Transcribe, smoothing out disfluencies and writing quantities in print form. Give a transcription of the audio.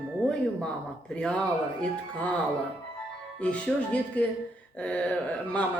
Зимою мама пряла і ткала. І що ж, дітки, мама